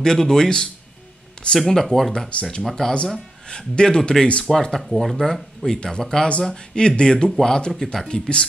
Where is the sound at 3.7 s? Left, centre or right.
Left.